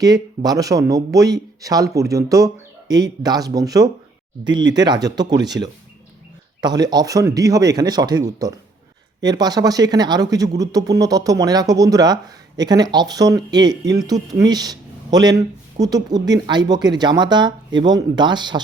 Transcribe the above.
1290 সাল পর্যন্ত এই দাস বংশ দিল্লিতে রাজত্ব করেছিল। তাহলে অপশন ডি হবে এখানে সঠিক উত্তর। এর পাশাপাশি এখানে আরও কিছু গুরুত্বপূর্ণ তথ্য মনে রাখো বন্ধুরা। এখানে অপশন এ ইলতুৎমিশ হলেন কুতুব উদ্দিন আইবকের জামাতা এবং দাস।